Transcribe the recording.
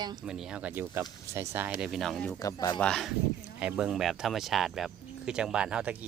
มื้อนี้เฮาก็อยู่กับทรายๆ เด้อพี่น้อง อยู่กับแบบว่าให้เบิ่งแบบธรรมชาติแบบคือจั่งบ้านเฮาตะกี้